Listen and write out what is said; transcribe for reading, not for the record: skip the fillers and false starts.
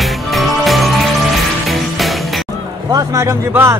बस मैडम जी बस।